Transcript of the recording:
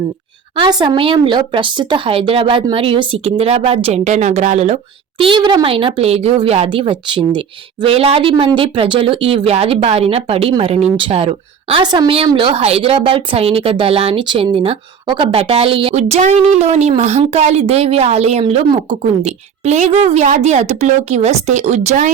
ఆ సమయంలో ప్రస్తుత హైదరాబాద్ మరియు సికింద్రాబాద్ జంట నగరాలలో తీవ్రమైన ప్లేగు వ్యాధి వచ్చింది. వేలాది మంది ప్రజలు ఈ వ్యాధి బారిన పడి మరణించారు. ఆ సమయంలో హైదరాబాద్ సైనిక దళాన్ని చెందిన ఒక బెటాలియన్ ఉజ్జయినిలోని మహంకాళి దేవి ఆలయంలో మొక్కుకుంది. ప్లేగు వ్యాధి అదుపులోకి వస్తే ఉజ్జయిని.